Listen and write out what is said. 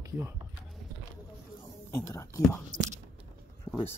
Aqui, ó. Entrar aqui, ó. Deixa eu ver se.